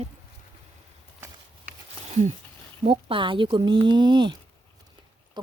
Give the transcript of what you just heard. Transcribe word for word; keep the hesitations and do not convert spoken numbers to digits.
หมกป่าอยู่ก็มี